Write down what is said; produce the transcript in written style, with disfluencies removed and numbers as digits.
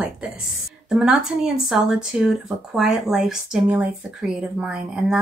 Like this. The monotony and solitude of a quiet life stimulates the creative mind, and